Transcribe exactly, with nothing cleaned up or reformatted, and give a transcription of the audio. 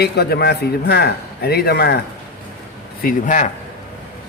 ก็จะมา สี่สิบห้า อันนี้จะมา สี่สิบห้า